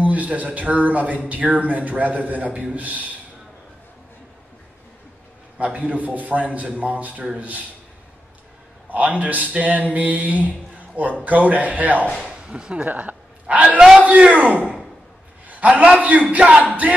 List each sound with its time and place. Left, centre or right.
0.0 s speech: right
5.6 s speech: right
8.9 s speech: right
12.2 s speech: centre
12.8 s a man's voice: right
13.7 s a man's voice: centre
14.0 s a man's voice: right